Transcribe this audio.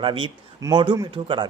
કરાવી મોઢું મીઠું કરાવી.